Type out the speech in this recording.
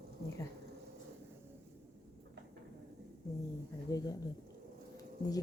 นี่ค่ะ นี่ค่ะเยอะแยะเลย นี่